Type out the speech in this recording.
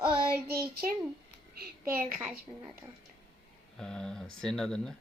Öldüğü için benim kardeşimin adı oldu. Ha, senin adın ne?